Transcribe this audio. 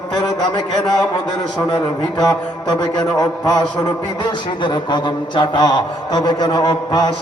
দামে কেনা মোদের সোনার ভিটা, তবে কেন অভ্যাস হলো বিদেশিদের কদম চাটা, তবে কেন অভ্যাস।